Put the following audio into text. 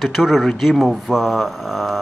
Dictatorial regime of